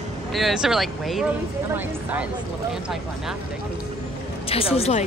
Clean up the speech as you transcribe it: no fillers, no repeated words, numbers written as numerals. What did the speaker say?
Anyway, so we're like waiting. I'm like, sorry, this is a little anticlimactic. Tessa's like,